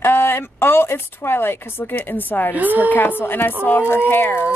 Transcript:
Oh, it's Twilight, because look at inside. It's her castle, and I saw her hair.